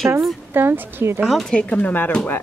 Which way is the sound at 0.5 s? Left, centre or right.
Right.